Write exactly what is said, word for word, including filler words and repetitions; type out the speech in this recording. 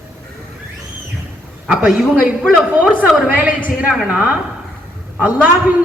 அப்ப இவங்க இவ்வளவு ஃபோர்ஸா ஒரு வேலையை செய்யறாங்கன்னா அல்லாஹ்வின்.